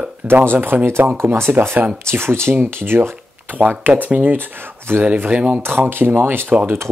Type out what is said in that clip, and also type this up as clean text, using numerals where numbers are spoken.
Dans un premier temps, commencez par faire un petit footing qui dure 3-4 minutes. Vous allez vraiment tranquillement, histoire de trouver